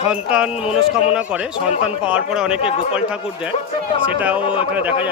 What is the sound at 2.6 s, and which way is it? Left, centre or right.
Speech, left.